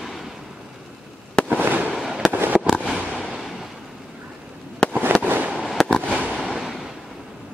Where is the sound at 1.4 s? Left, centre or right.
Right.